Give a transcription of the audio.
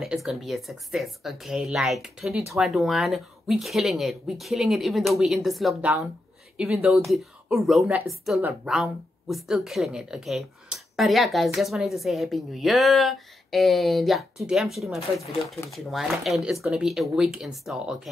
It's gonna be a success, okay? Like 2021, we killing it. We killing it, even though we're in this lockdown, even though the Rona is still around, we're still killing it, okay? But yeah, guys, just wanted to say happy new year. And yeah, today I'm shooting my first video of 2021, and it's gonna be a wig install, okay?